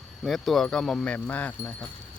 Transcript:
เนื้อตัวก็มอมแมมมากนะครับ